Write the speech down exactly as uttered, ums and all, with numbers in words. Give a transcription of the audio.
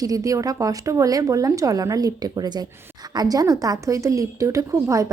সিঁড়ি দিয়ে ওঠা কষ্ট বলে বললাম চলো আমরা লিফটে করে যাই। আর জানো তাথই তো লিফটে উঠে খুব ভয়।